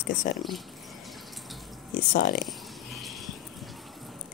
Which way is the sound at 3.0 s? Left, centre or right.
Centre.